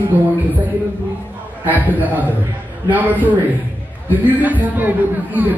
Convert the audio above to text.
Going consecutively after the other. Number three, the music tempo will be either.